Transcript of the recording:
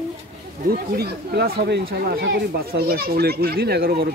দুধ 20 প্লাস হবে ইনশাল্লাহ আশা করি। বাচ্চার বয়স কেবল 21 দিন, 11-12।